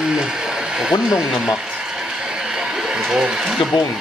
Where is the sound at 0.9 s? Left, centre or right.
Centre.